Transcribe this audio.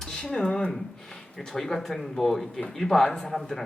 시는 저희 같은 뭐 이렇게 일반 사람들한테.